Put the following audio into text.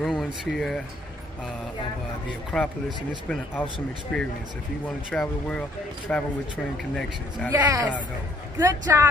Ruins here of the Acropolis, and it's been an awesome experience. If you want to travel the world, travel with Twin Connections out of Chicago. Good job.